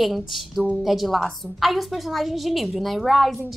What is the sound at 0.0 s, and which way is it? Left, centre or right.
A woman's voice, centre.